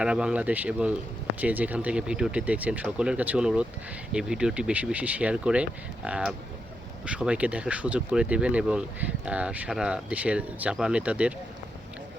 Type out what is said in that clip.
সারা বাংলাদেশ এবং যে যেখান থেকে ভিডিওটি দেখছেন সকলের কাছে অনুরোধ, এই ভিডিওটি বেশি বেশি শেয়ার করে সবাইকে দেখার সুযোগ করে দেবেন এবং সারা দেশের জাপা নেতাদের।